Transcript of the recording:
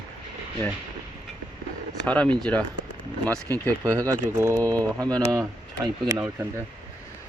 예, 사람인지라 마스킹 테이프 해가지고 하면은 참 이쁘게 나올 텐데.